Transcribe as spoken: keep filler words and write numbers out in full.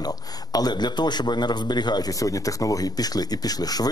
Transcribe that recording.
Але для того, щоб енергозберігаючі сьогодні технології пішли і пішли швидше,